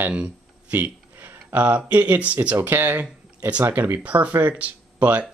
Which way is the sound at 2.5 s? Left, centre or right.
Right.